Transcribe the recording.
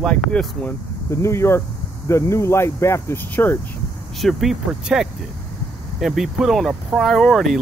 Like this one, the New Light Baptist Church, should be protected and be put on a priority.